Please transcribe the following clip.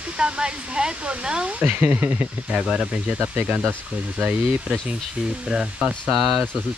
Que tá mais reto ou não. É, agora a Brendinha tá pegando as coisas aí pra gente ir pra passar essas